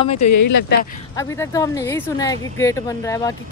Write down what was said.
हमें तो यही लगता है, अभी तक तो हमने यही सुना है कि गेट बन रहा है, बाकी।